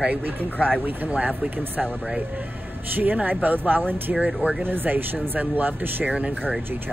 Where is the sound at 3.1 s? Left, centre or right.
Right.